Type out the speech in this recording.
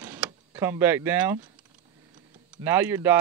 Come back down. Now you're